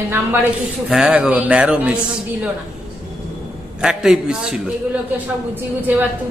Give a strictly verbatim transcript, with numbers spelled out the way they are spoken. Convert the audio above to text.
নাম্বারে কিছু হ্যাঁ গো, narrow miss। দিল না, একটাই পিস ছিল। এগুলোকে সব গুছিয়ে গুছিয়ে এবার।